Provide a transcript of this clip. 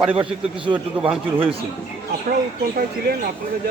পারিপার্শ্বিক তো কিছু একটু তো ভাঙচুর হয়েছে। আপনারা উৎকণ্ঠায় ছিলেন, আপনারা।